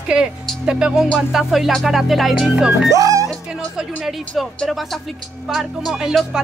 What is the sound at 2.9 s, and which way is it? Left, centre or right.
Speech, right.